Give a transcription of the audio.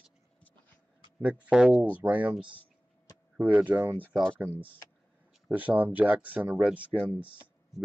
Nick Foles, Rams. Julio Jones, Falcons. DeSean Jackson, Redskins.